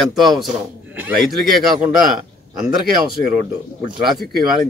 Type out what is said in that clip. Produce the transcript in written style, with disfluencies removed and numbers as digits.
ఎంతో అవసరం, రైతులకే కాకుండా అందరికీ అవసరం ఈ రోడ్డు. ఇప్పుడు ట్రాఫిక్ ఇవాళ.